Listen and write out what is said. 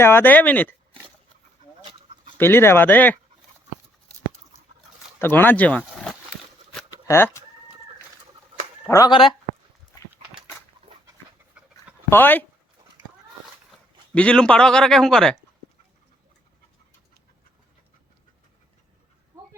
રહેવા દે વિનીત, પેલી રહેવા દે તો ઘણા જ જેવા હે પાડવા કરે હોય. બીજી લૂમ પાડવા કરે કે શું કરે?